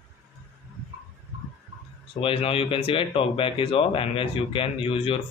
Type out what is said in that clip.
So guys, now you can see guys, TalkBack is off, and guys, you can use your